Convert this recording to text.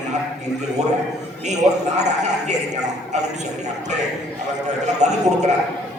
இந்த ஊரை நீ ஒரு நாடாக அங்கீகரிக்கணும் அப்படின்னு சொல்லி அப்படியே அவர்கள் மனு கொடுக்குறார்.